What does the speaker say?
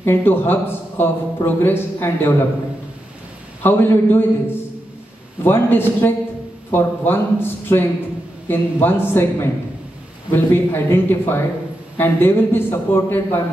Into hubs of progress and development. How will we do this? One district for one strength in one segment will be identified, and they will be supported by